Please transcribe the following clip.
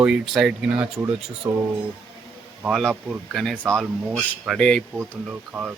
ఇటు సైడ్ కింద చూడొచ్చు. So Balapur Ganesh almost ready అయిపోతుండో.